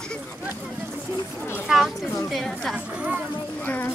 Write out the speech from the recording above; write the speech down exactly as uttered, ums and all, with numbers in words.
Ciao, tristezza.